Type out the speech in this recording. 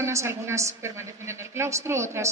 Algunas permanecen en el claustro, otras.